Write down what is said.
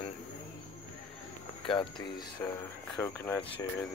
Got these coconuts here.